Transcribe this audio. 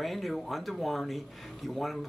Brand new, under warranty. You want them